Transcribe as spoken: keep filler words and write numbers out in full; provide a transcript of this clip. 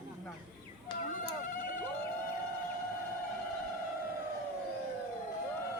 না।